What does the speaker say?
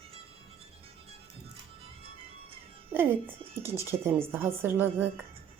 Evet, ikinci ketemizi de hazırladık.